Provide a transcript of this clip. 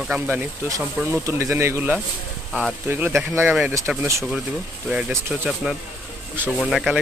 কামদানি। তো সম্পূর্ণ নতুন ডিজাইন এগুলা। আর তো এগুলো দেখার আগে আমি অ্যাড্রেসটা আপনাদের শো করে দিব। তো অ্যাড্রেসটা হচ্ছে আপনার সুবর্ণা।